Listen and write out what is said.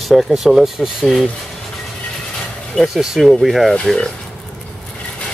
Second, so let's just see what we have here.